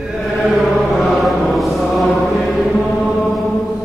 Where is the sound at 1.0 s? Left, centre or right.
Centre.